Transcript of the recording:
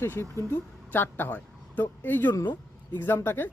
সেই শিফট কিন্তু 4টা হয়। তো এই জন্য এক্সামটাকে